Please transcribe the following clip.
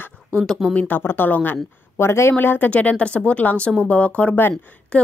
untuk meminta pertolongan. Warga yang melihat kejadian tersebut langsung membawa korban ke